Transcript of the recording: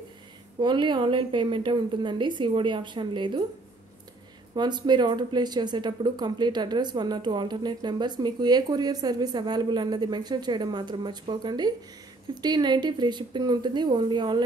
Only online పేమెంటే ఉంటుందండి, COD option లేదు. Once మీరు ఆర్డర్ ప్లేస్ చేసేటప్పుడు complete address, one or two alternate numbers, మీకు ఏ courier service available అన్నది మెన్షన్ చేయడం మాత్రం మర్చిపోకండి. 1590 ఫ్రీ షిప్పింగ్ ఉంటుంది. Only online.